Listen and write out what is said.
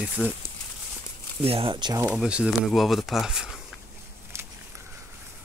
If they arch out, obviously they're going to go over the path.